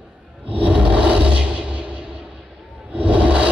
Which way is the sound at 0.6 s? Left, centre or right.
Right.